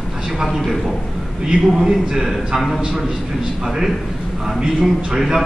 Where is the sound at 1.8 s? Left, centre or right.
Centre.